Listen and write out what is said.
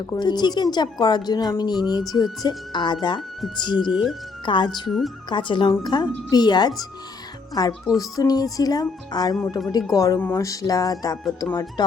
তো চিকেন চাপ করার জন্য আমি নিয়ে নিয়েছি হচ্ছে আদা, জিরে, কাজু, কাঁচা লঙ্কা, পেঁয়াজ আর পোস্ত নিয়েছিলাম, আর মোটামুটি গরম মশলা, তারপর তোমার।